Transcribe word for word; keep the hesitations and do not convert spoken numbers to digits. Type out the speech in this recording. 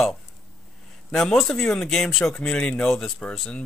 Now, most of you in the game show community know this person,